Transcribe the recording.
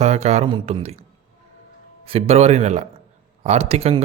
సహకారం ఉంటుంది. ఫిబ్రవరి నెల ఆర్థికంగా.